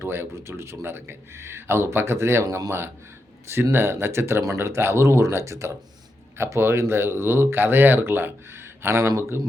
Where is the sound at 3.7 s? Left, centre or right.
Right.